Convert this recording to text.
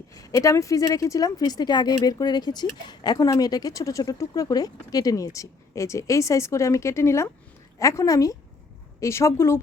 এটা আমি ফ্রিজে রেখেছিলাম, ফ্রিজ থেকে আগেই বের করে রেখেছি। এখন আমি এটাকে ছোট ছোট টুকরো করে কেটে নিয়েছি। এই যে এই সাইজ করে আমি কেটে নিলাম। এখন আমি এই সবগুলো